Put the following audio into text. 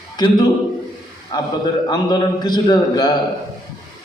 কিন্তু আপনাদের আন্দোলন কিছুটা গা।